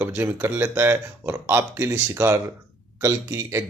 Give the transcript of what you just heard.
कब्जे में कर लेता है और आपके लिए शिकार कल्कि एक।